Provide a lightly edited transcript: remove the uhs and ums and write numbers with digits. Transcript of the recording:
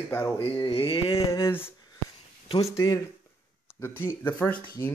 Battle is Twisted. The first team.